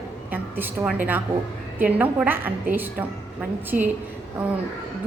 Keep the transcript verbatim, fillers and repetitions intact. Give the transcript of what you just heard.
ఎంత ఇష్టం అండి నాకు, తినడం కూడా అంతే ఇష్టం. మంచి.